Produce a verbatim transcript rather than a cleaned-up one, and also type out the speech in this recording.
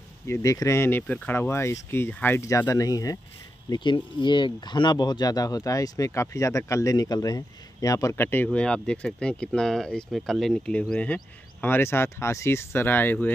ये देख रहे हैं नेपियर खड़ा हुआ है, इसकी हाइट ज़्यादा नहीं है लेकिन ये घना बहुत ज़्यादा होता है। इसमें काफ़ी ज़्यादा कल्ले निकल रहे हैं, यहाँ पर कटे हुए हैं, आप देख सकते हैं कितना इसमें कल्ले निकले हुए हैं। हमारे साथ आशीष सर आए हुए।